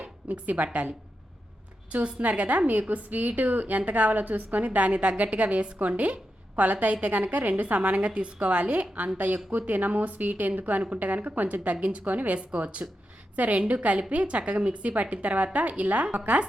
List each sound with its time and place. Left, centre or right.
0.0 s a woman's voice: right
1.9 s a woman's voice: right